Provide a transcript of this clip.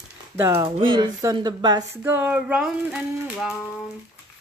The wheels on the bus go round and round.